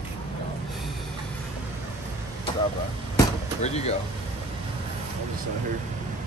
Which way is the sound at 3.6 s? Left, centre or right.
Centre.